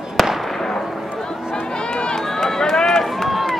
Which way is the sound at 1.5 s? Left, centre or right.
Left.